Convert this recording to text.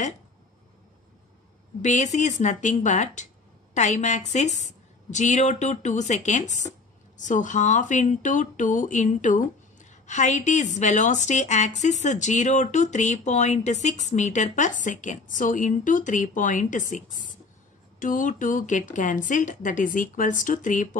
Base is nothing but time axis 0 to 2 seconds. So half into 2 into height is velocity axis 0 to 3.6 meter per second. So into 3.6. 2 2 get cancelled, that is equals to 3.